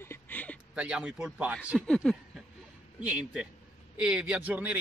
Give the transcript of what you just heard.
Tagliamo i polpacci. Niente. E vi aggiorneremo.